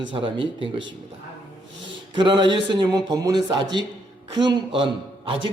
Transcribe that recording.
사람이 된 것입니다. 그러나 예수님은 본문에서 아직 금은 아직.